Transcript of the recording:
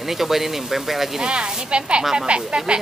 Ini cobain ini pempek lagi nih. Nah, ini pempek, pempek, pempek.